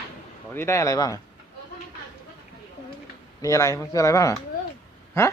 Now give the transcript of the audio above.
บอกที่ได้อะไรบ้างอะ มีอะไรมันคืออะไรบ้างอะ ฮะ?